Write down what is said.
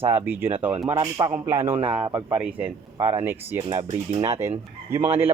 Sa video na to. Marami pa akong plano na pagparisin para next year na breeding natin. Yung mga nila.